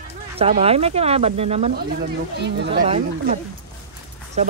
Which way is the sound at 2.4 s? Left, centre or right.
Right.